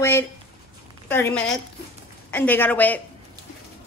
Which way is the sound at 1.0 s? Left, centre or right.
Centre.